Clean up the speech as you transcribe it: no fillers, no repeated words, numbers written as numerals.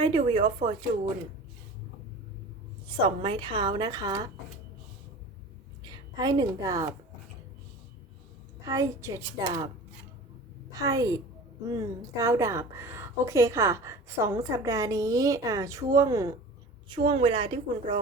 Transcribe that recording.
The Wheel of Fortune สองไม้เท้านะคะ ไพ่หนึ่งดาบ ไพ่เจ็ดดาบ ไพ่ เก้าดาบ โอเคค่ะ2สัปดาห์นี้ช่วงเวลาที่คุณรอ